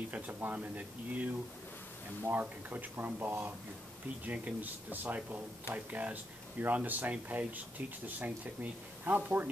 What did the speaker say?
Defensive lineman that you and Mark and Coach Brumbaugh, your Pete Jenkins disciple type guys, you're on the same page, teach the same technique. How important